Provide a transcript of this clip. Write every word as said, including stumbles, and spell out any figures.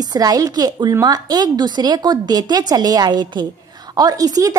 Israel के उलमा एक दूसरे को देते चले आए थे और इसी।